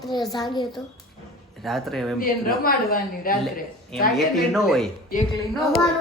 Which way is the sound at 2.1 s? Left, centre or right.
Left.